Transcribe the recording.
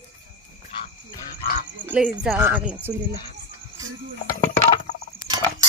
लई जाळ लागला चुलीला.